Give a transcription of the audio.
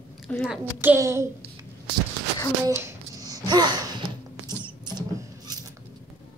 I'm not gay.